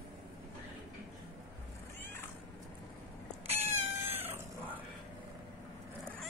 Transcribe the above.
(no speech)